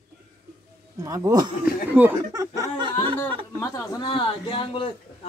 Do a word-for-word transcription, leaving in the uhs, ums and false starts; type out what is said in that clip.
মাগো। মাথা আছে না, আঙ্গুলে।